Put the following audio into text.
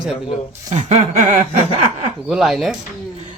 দিল গোলাই না।